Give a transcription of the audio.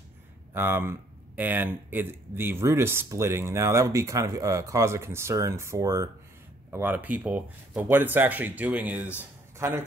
And the root is splitting. Now that would be kind of a cause of concern for a lot of people, but what it's actually doing is kind of